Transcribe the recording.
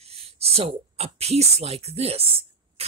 So a piece like this